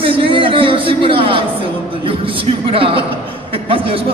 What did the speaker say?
ねえな、吉村。吉村。まさか吉村。